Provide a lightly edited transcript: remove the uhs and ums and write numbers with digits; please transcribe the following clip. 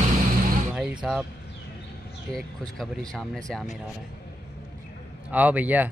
भाई साहब एक खुशखबरी, सामने से आमिर आ रहा है। आओ भैया।